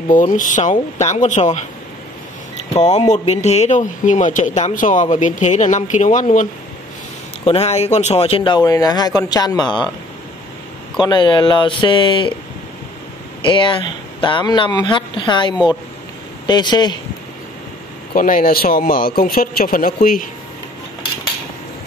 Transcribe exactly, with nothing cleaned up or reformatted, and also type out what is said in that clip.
bốn, sáu, tám con sò. Có một biến thế thôi nhưng mà chạy tám sò và biến thế là năm ki lô oát luôn. Còn hai cái con sò trên đầu này là hai con chan mở. Con này là lờ xê e tám năm hát hai một tê xê. Con này là sò mở công suất cho phần ắc quy.